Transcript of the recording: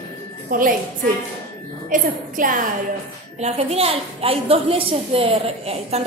Por ley, sí. Eso es claro. En Argentina hay dos leyes están.